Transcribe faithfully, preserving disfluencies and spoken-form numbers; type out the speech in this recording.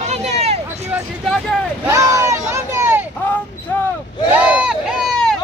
आदिवासी जागे, हम सब।